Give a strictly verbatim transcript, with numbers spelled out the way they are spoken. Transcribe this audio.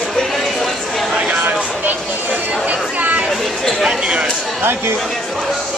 Hi, guys. Thank you. Thanks, guys. Thank you, guys. Thank you.